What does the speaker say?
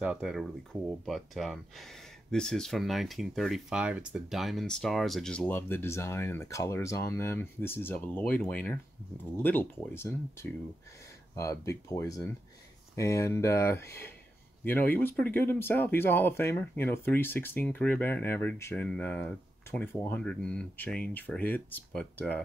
Out that are really cool, but this is from 1935. It's the Diamond Stars. I just love the design and the colors on them. This is of Lloyd Waner, Little Poison to Big Poison. And, you know, he was pretty good himself. He's a Hall of Famer. You know, 316 career batting average and 2,400 and change for hits. But